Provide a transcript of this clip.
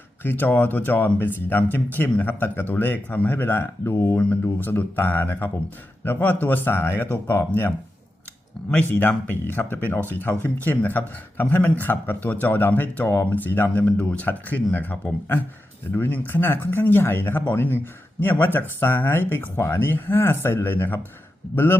คือจอตัวจอมันเป็นสีดำเข้มๆนะครับ ตัดกับตัวเลขทำให้เวลาดูมันดูสะดุดตานะครับผม แล้วก็ตัวสายกับตัวกรอบเนี่ย ไม่สีดำปี๋ครับ จะเป็นออกสีเทาเข้มๆนะครับทำให้มันขับกับตัวจอดำให้จอมันสีดำเนี่ยมันดูชัดขึ้นนะครับผมอ่ะเดี๋ยวดูนิดนึงขนาดค่อนข้างใหญ่นะครับ บอกนิดนึงเนี่ยวัดจากซ้ายไปขวานี่5เซนเลยนะครับเบอร์เริ่ม